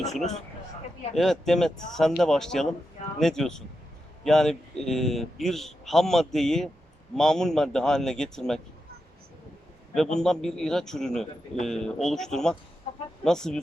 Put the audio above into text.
Diyorsunuz? Evet Demet, sen de başlayalım. Ne diyorsun? Yani bir ham maddeyi mamul madde haline getirmek ve bundan bir ihraç ürünü oluşturmak nasıl bir